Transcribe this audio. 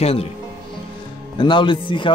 Henry. And now let's see how